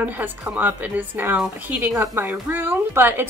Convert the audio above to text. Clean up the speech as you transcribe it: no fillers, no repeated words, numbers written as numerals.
Has come up and is now heating up my room, but it's